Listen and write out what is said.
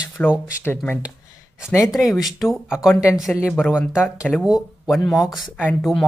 Flow statement. ಸ್ನೇಹಿತರೆ, ಇವಿಷ್ಟು ಅಕೌಂಟೆನ್ಸಿಯಲ್ಲಿ ಬರುವಂಥ ಕೆಲವು 1 marks and 2 marks.